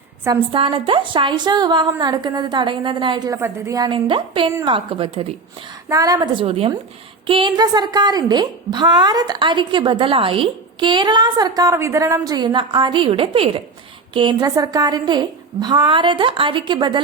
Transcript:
സംസ്ഥാനത്ത് ശൈശവ വിവാഹം നടക്കുന്നത് തടയുന്നതിനായിട്ടുള്ള പദ്ധതിയാണ് എന്ത്? പെൺവാക്ക് പദ്ധതി. നാലാമത്തെ ചോദ്യം, കേന്ദ്ര സർക്കാരിന്റെ ഭാരത് അരിക്ക് ബദലായി കേരള സർക്കാർ വിതരണം ചെയ്യുന്ന അരിയുടെ പേര്. കേന്ദ്ര സർക്കാരിന്റെ ഭാരത് അരിക്ക് ബദലായി.